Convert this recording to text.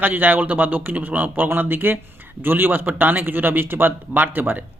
জায়গাগুলোতে বা দক্ষিণ চব্বিশ পরগনার দিকে জলীয় বাষ্পের টানে কিছুটা বৃষ্টিপাত বাড়তে পারে।